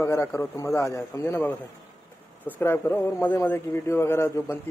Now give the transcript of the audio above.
वगैरह करो तो मज़ा आ जाए, समझे ना बाबा साहब। सब्सक्राइब करो और मज़े मज़े की वीडियो वगैरह जो बनती।